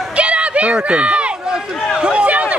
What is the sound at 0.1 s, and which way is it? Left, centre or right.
Run, right.